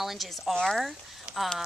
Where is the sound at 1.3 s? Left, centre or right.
Centre.